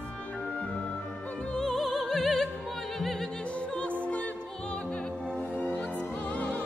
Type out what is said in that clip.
Ну, вы к моей несчастной доле хоть.